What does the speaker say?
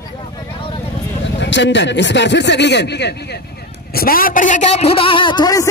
चंदन इस बार फिर से अगली गेंद, इस बार बढ़िया गैप ढूंढा है, थोड़ी सी।